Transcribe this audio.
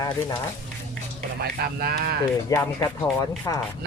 ด้วยนะ ผลไม้ตามหน้า คือยำกระท้อนค่ะ